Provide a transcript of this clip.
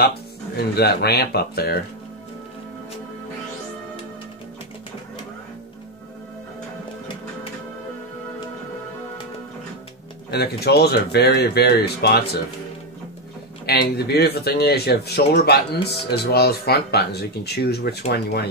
Up into that ramp up there. And the controls are very, very responsive. And the beautiful thing is you have shoulder buttons as well as front buttons. You can choose which one you want to